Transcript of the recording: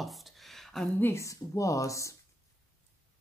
And this was